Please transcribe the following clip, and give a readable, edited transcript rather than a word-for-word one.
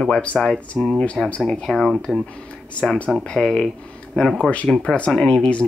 The websites and your Samsung account and Samsung Pay. And then of course you can press on any of these and